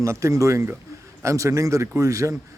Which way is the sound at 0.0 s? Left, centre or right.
Right.